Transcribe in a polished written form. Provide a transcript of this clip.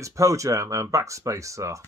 It's Pearl Jam and Backspacer.